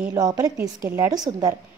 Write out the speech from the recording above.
లోపలికి తీసుకెళ్లాడు సుందర్.